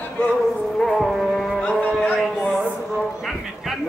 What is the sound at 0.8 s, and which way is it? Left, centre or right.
Music, centre.